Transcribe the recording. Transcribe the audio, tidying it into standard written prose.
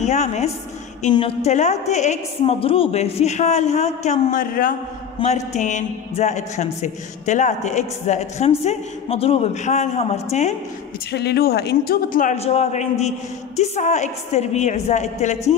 يا مس إنه 3 x مضروبة في حالها كم مرة؟ مرتين زائد 5. 3 x زائد 5 مضروبة بحالها مرتين، بتحللوها انتو بيطلع الجواب عندي 9 x تربيع زائد 30.